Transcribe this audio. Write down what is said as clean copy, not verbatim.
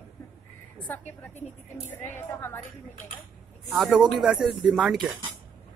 सबके प्रतिनिधित्व मिल रहे हैं तो हमारे भी मिलेगा। आप लोगों की वैसे डिमांड क्या है?